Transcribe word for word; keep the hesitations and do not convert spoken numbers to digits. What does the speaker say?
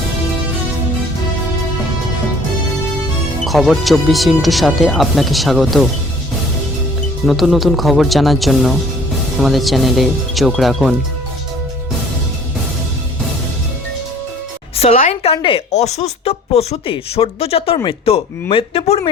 খবর চব্বিশ ইন্টুর সাথে আপনাকে স্বাগত। নতুন নতুন খবর জানার জন্য আমাদের চ্যানেলে চোখ রাখুন। স্যালাইন কাণ্ডে অসুস্থ প্রসূতি সদ্যজাতর মৃত্যু। মেদিনীপুর।